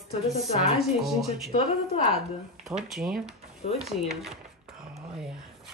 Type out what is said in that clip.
Toda tatuagem, a gente é toda tatuada. Todinha. Todinha. Olha.